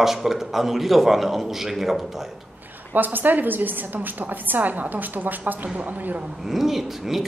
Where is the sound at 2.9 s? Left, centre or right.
Right.